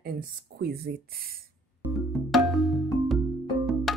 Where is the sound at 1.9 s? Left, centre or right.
Centre.